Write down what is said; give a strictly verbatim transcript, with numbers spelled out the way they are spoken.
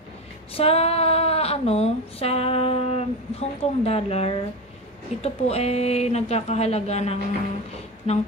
Sa ano, sa Hong Kong dollar, ito po ay nagkakahalaga ng ng.